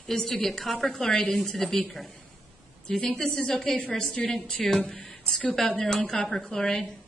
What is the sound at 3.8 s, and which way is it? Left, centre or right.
Speech, left.